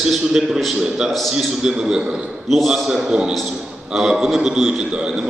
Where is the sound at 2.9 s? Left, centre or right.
Centre.